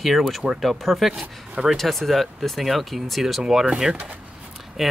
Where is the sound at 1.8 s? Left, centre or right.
Centre.